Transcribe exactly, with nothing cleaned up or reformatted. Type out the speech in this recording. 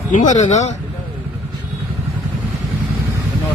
ನಿಮ್ಮರೇನಾ?